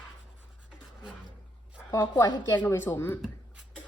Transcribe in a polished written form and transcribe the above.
พ่อครัวเฮ็ดแกงหน่อไม้ส้ม